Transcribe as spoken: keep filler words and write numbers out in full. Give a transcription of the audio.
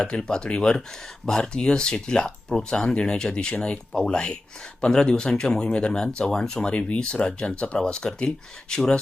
पातळीवर भारतीय शेतीला प्रोत्साहन देण्याच्या दिशेनं एक पाऊल आहे. पंधरा दिवसांच्या मोहिमेदरम्यान चव्हाण सुमारे वीस राज्यांचा प्रवास करतील. शिवराज.